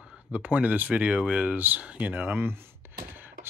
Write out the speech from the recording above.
The point of this video is, you know, I'm